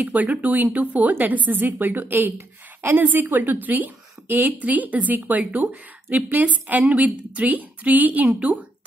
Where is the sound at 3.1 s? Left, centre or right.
Right.